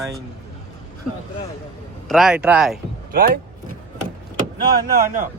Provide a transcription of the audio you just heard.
Try, try. Try? No, no, no.